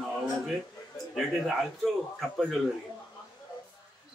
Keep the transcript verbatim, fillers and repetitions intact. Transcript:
Okay, that is also Thappa Jewellery.